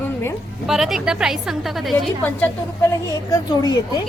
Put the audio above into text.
मिळेल. परत एकदा प्राइस सांगता का त्याची? याची 75 रुपयाला ही एकच जोडी येते.